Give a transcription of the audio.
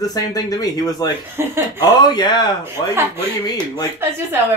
The same thing to me. He was like, "Oh yeah, what do you mean?" Like, that's just how